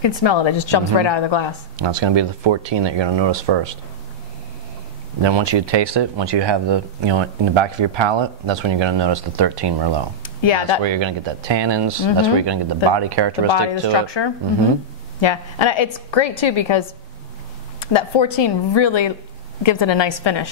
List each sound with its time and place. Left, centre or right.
0.0 s a woman's voice: left
1.8 s speech: right
5.2 s speech: right
10.4 s a woman's voice: left
10.8 s speech: right
13.5 s a woman's voice: left
17.9 s a woman's voice: left